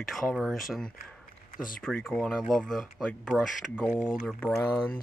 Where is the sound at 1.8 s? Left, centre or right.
Centre.